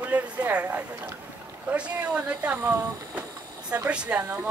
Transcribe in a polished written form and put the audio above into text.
Who lives there? I don't know. Ko živi u onoj tamo sa bršljanom?